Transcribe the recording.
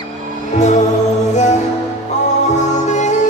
Know that only.